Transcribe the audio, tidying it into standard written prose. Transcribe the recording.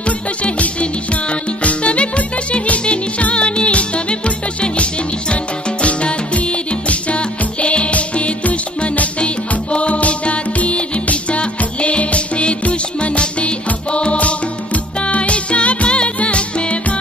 भुट्टो शहीद निशानी, तवे भुट्टो शहीद निशानी, तवे भुट्टो शहीद निशानी। इदा तीर बिचा अले ए दुश्मन ते अबो, इदा तीर बिचा अले ए दुश्मन ते अबो। कुत्ता।